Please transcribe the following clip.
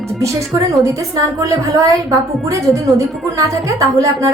বিশেষ করে নদীতে স্নান করলে ভালো হয়, বা পুকুরে। যদি নদী পুকুর না থাকে তাহলে আপনারা